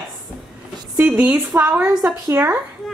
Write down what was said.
See these flowers up here?